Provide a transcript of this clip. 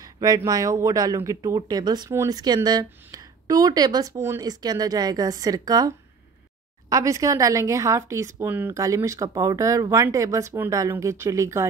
Red मायो, वो डालूँगी 2 table spoon इसके अंदर। 2 टेबल स्पून इसके अंदर जाएगा सिरका। अब इसके अंदर डालेंगे हाफ टी स्पून काली मिर्च का पाउडर, 1 टेबल spoon डालूंगी चिली।